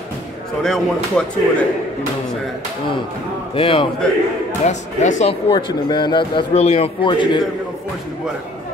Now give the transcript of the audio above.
So they don't want a part two of that. You know what I'm saying? Damn. That's unfortunate, man. That's really unfortunate. It's very unfortunate, but.